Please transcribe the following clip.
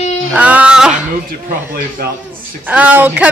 No, I moved it probably about 60. Oh, come.